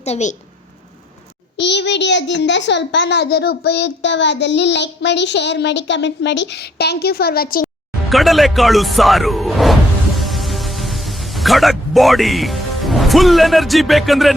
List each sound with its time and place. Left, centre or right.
0.0 s a woman's voice: left
1.5 s a child's voice: left
8.1 s speech: centre
10.2 s music: centre